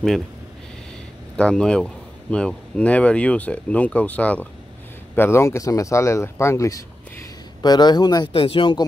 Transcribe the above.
Miren, está nuevo, nuevo. Never used, nunca usado. Perdón que se me sale el Spanglish, pero es una extensión como